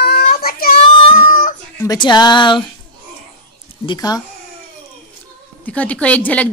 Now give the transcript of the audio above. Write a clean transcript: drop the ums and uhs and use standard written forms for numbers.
बचाओ, बचाओ। दिखाओ दिखाओ दिखाओ, एक झलक।